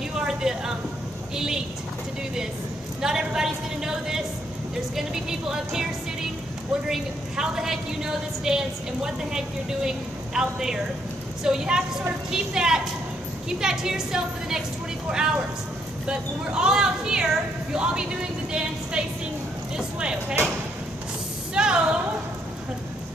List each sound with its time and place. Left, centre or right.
0.2 s a sound: centre
1.3 s a woman's voice: centre
3.0 s a woman's voice: centre
6.9 s a woman's voice: centre
15.0 s a woman's voice: centre
21.5 s a sound: centre